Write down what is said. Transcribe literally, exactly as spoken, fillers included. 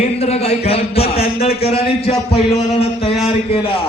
महेंद्र गायकवाड. गणपत आंधळकरांनी ज्या पैलवानांना तयार केला.